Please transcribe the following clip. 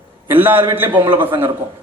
எல்லார் வீட்லயும் பொம்பளை பசங்க இருக்கும்.